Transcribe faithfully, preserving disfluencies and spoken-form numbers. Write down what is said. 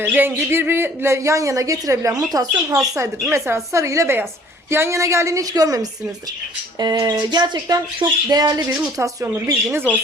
Rengi birbiriyle yan yana getirebilen mutasyon Half-Cider'dır. Mesela sarı ile beyaz. Yan yana geldiğini hiç görmemişsinizdir. Ee, gerçekten çok değerli bir mutasyondur, bilginiz olsun.